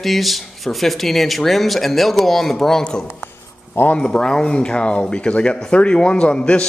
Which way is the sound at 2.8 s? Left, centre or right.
Centre.